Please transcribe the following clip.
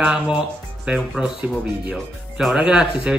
Per un prossimo video. Ciao ragazzi, se avete